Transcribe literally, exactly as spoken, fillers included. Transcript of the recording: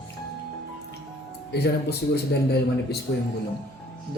Isa na po siguro sa dahil dahil manipis po yung gulong.